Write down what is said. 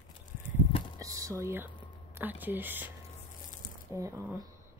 So yeah, I just and.